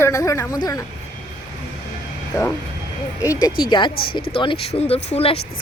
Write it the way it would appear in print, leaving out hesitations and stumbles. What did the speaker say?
ধরো না, ধরো না, ধরো না। তো এইটা কি গাছ? এটা তো অনেক সুন্দর ফুল আসতেছে।